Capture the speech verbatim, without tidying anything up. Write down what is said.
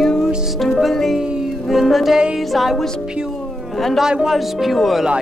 Used to believe in the days I was pure, and I was pure like.